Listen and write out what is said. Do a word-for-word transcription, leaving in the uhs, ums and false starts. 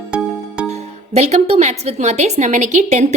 Welcome to Maths with Mathesh. நம்ம இன்னைக்கு tenth.